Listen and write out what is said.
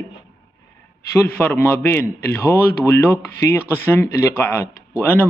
شو الفرق ما بين ال hold وال lock في قسم الايقاعات؟ وأنا.